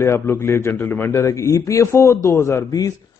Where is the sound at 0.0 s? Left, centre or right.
Left.